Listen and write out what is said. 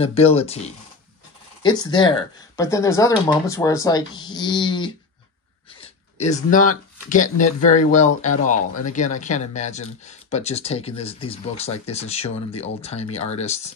Ability. It's there. But then there's other moments where it's like he is not getting it very well at all. And again, I can't imagine, but just taking these books like this and showing them the old-timey artists.